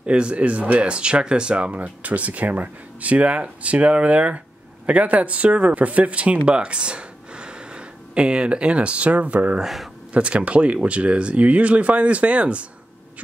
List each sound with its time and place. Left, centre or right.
0.0 s speech: right
9.6 s speech: centre
10.1 s speech: right